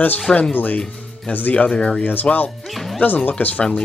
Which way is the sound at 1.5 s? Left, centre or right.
Left.